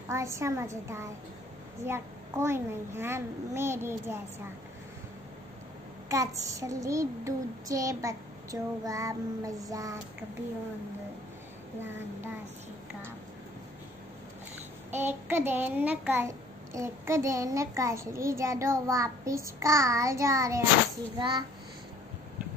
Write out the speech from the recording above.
और समझदार या कोई नहीं है मेरे जैसा। कछली दूजे बच्चों का मजाक भी उड़ांदा सीगा। एक दिन कसली जदों वापिस घर जा रहा सीगा।